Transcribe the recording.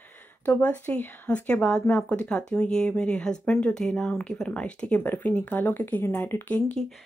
तो बस जी, उसके बाद मैं आपको दिखाती हूँ, ये मेरे हस्बैंड जो थे ना, उनकी फरमाइश थी कि बर्फ़ी निकालो, क्योंकि यूनाइटेड किंग की।